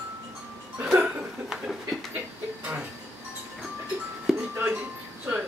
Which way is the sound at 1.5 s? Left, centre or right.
Centre.